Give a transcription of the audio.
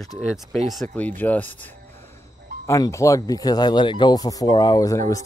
It's basically just unplugged because I let it go for 4 hours and it was